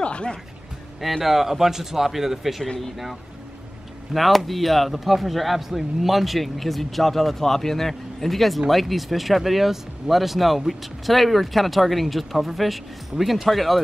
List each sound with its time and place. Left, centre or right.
0.0 s music: left
1.2 s speech: centre
4.1 s speech: centre